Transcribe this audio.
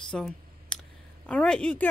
So, all right, you guys.